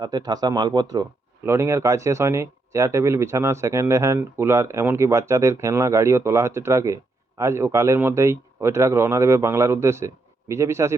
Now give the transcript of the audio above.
তাতে ঠাসা মালপত্র। লোডিংয়ের কাজ শেষ হয়নি। চেয়ার, টেবিল, বিছানা, second hand cooler, এমনকি বাচ্চাদের খেলনা গাড়িও তোলা হচ্ছে ট্রাকে। আজ ও কালের মধ্যেই ওই ট্রাক রওনা দেবে বাংলার উদ্দেশ্যে। বিজেপি শাসিত।